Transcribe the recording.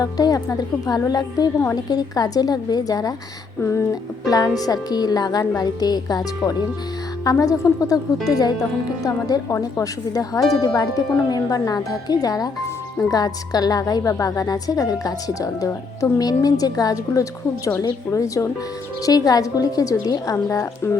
ব্লগটাই আপনাদের খুব ভালো লাগবে এবং অনেকেরই কাজে লাগবে যারা প্লান্টস আর কি লাগান, বাড়িতে গাছ করেন। আমরা যখন কোথাও ঘুরতে যাই তখন কিন্তু আমাদের অনেক অসুবিধা হয় যদি বাড়িতে কোনো মেম্বার না থাকে যারা গাছ লাগাই বা বাগান আছে তাদের গাছে জল দেওয়ার। তো মেন মেন যে গাছগুলো খুব জলের প্রয়োজন সেই গাছগুলিকে যদি আমরা